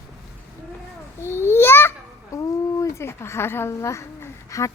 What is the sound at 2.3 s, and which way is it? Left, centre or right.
Speech, left.